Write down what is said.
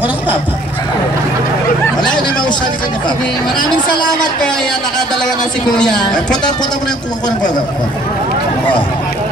Ano ka, Bab? Wala na mausali ka niya, Bab. Okay, maraming salamat po. Ayan, nakadalawa na si Kuya. Ay, punta mo na yung kuha ko ng Bab. Oh.